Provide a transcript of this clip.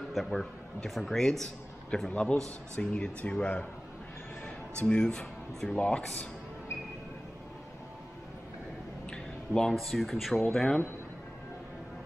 That were different grades, different levels, so you needed to move through locks. Long Sault Control Dam.